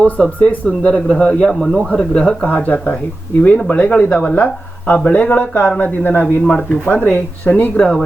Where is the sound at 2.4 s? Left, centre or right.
Left.